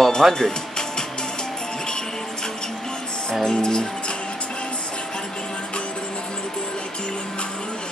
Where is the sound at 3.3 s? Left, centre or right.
Left.